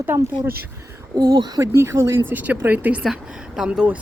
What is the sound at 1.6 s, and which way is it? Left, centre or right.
Speech, right.